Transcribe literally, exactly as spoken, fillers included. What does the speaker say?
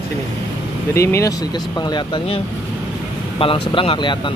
Sini. Jadi minus dikasih penglihatannya, palang seberang nggak kelihatan.